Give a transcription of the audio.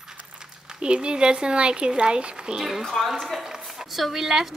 Yuji doesn't like his ice cream. So we left.